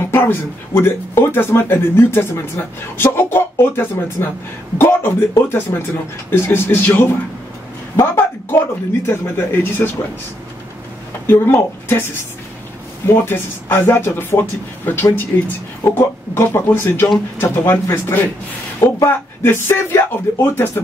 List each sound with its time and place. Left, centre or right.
0.0 s speech: left
4.7 s a sound: left
5.5 s a woman's voice: left
11.2 s speech: left
13.0 s speech: left